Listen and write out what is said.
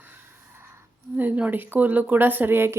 ಇದು ನೋಡಿ, ಕೂದಲು ಕೂಡ ಸರಿಯಾಗಿ.